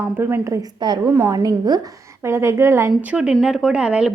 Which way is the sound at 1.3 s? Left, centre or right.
Right.